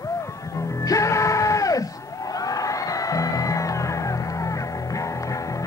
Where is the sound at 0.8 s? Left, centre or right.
Left.